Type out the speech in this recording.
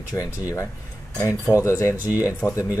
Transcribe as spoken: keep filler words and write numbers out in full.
twenty, right? And for the Gen Z and for the